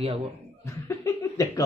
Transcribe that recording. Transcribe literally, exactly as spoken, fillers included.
Aku. Jago.